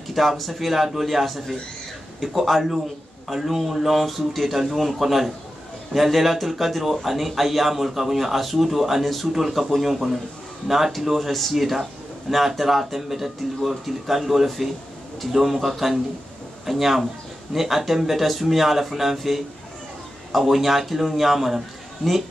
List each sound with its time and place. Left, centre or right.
0.1 s a man's voice: centre